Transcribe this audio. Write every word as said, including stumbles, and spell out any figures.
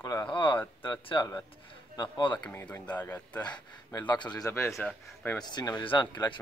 Kuule, aa, et te olete seal või, et noh, oodake mingi tund aega, et meil takso seisab ees ja põhimõtteliselt sinna me siis ei saanudki, läksime.